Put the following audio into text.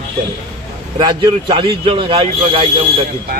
ରାଜ୍ୟରୁ 40 ଜଣ ଗାୟକ ଗାୟିକାଙ୍କୁ ଡାକିଛି।